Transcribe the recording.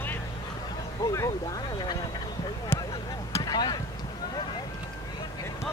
Hội đá là.